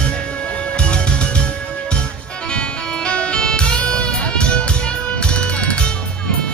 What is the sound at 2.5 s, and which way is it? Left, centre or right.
Music, left.